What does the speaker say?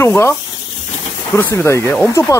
그런가? 그렇습니다. 이게 엄청 빠르.